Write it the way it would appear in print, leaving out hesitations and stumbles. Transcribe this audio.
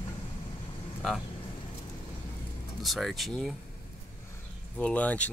Tá? Tudo certinho. Volante.